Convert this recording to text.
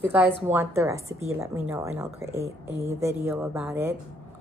If you guys want the recipe, let me know and I'll create a video about it.